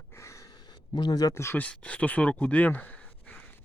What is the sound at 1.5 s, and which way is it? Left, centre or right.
Speech, left.